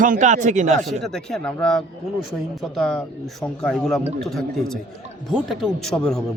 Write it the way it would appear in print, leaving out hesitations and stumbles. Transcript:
শঙ্কা আছে কিনা? সেটা দেখেন, আমরা কোনো সহিংসতা, শঙ্কা এগুলা মুক্ত থাকতেই চাই। ভোট একটা উৎসবের হবে।